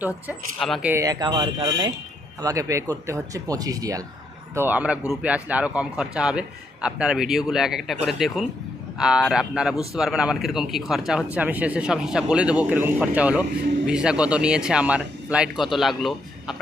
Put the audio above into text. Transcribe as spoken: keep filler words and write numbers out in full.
হচ্ছে আমাকে একা হওয়ার কারণে আমাকে পে করতে হচ্ছে পঁচিশ রিয়াল। তো আমরা গ্রুপে আসলে আরও কম খরচা হবে। আপনারা ভিডিওগুলো এক একটা করে দেখুন আর আপনারা বুঝতে পারবেন আমার কীরকম কী খরচা হচ্ছে। আমি শেষে সব হিসাব বলে দেবো কীরকম খরচা হলো, ভিসা কত নিয়েছে আমার, ফ্লাইট কত লাগলো।